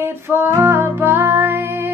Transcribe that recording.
Vorbei.